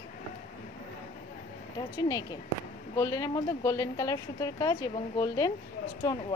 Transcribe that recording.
এটা হচ্ছে নেকে গোল্ডেনের মধ্যে গোল্ডেন কালার সুতোর কাজ এবং golden stone.